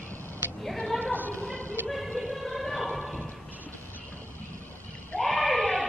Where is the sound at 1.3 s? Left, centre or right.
Left.